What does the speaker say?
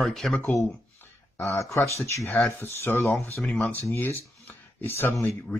Neurochemical crutch that you had for so long, for so many months and years, is suddenly